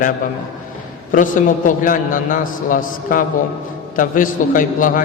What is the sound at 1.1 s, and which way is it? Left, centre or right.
A man's voice, left.